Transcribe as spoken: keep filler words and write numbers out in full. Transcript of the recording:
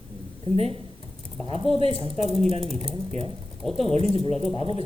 근데 마법의 장바구니라는 게 있다 해볼게요. 어떤 원리인지 몰라도 마법의.